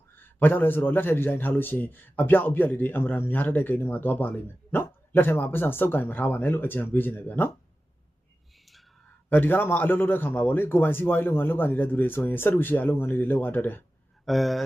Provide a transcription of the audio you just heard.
ဘာကြောင့်လဲဆိုတော့လက်ထဲဒီတိုင်းထားလို့ရှိရင်အပြောက်အပြက်လေးတွေအမရန်များတတ်တဲ့ကိန်းတွေမှာသွားပါလိမ့်မယ်နော်။လက်ထဲမှာပိုက်ဆံစုပ်ကင်မထားပါနဲ့လို့အကြံပေးခြင်းတယ်ဗျာနော်။အဲဒီကာလမှာအလုပ်လုပ်တဲ့ခါမှာပေါ့လေကိုပိုင်စီးပွားရေးလုပ်ငန်းလုပ်ကိုင်နေတဲ့သူတွေဆိုရင်စက်တူရှယ်ယာလုပ်ငန်းလေးတွေလုပ်ရတတ်တယ်။အဲ